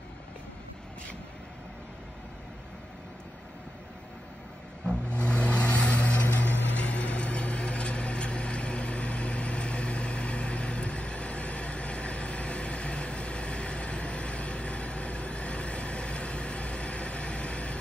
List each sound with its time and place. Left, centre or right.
5.1 s vehicle: left
6.2 s vehicle: left
6.8 s vehicle: left